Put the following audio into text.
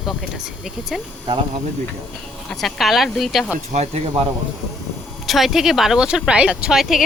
Pocket আছে, দেখেছেন? Colour হবে দুইটা। আচ্ছা, কালার দুইটা হবে। 6 থেকে 12 বছর। 6 থেকে 12 বছর প্রাইস 6 থেকে।